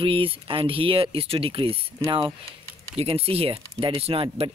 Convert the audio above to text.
Increase and here is to decrease. Now you can see here that it's not, but